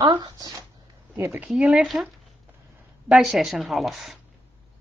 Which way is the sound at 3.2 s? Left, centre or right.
Centre.